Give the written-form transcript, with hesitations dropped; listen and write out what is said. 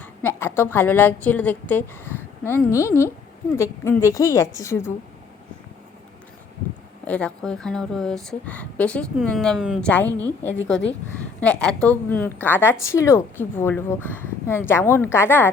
মানে এত ভালো লাগছিলো দেখতে, মানে নিইনি, দেখেই যাচ্ছি শুধু। এই দেখো এখানেও রয়েছে, বেশি যাইনি এদিক ওদিক, মানে এত কাদা ছিল কি বলবো, যেমন কাদা।